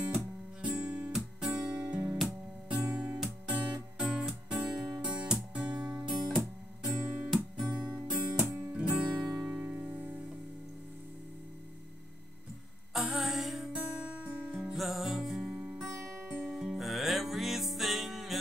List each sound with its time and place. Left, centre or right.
0.0 s guitar: centre
1.4 s music: centre
6.1 s guitar: centre
7.5 s music: centre
8.5 s music: right
8.7 s music: centre
9.5 s music: centre
12.9 s music: centre
13.7 s guitar: centre
14.3 s music: right
14.6 s music: centre
15.9 s music: right
16.3 s music: centre
16.6 s music: centre